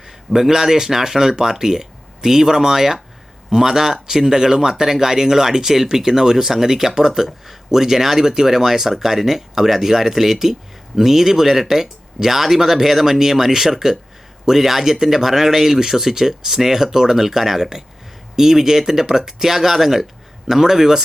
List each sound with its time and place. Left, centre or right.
0.3 s speech: centre